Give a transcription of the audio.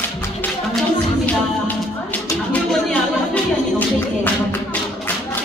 강경수입니다. 강경언니하고 한별이 언니 동생이에요.